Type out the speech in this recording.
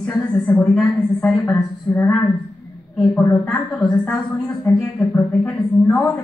De seguridad necesaria para sus ciudadanos, que por lo tanto los Estados Unidos tendrían que protegerles, no.